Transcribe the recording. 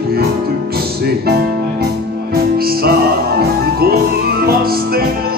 Yksin saan kummastella.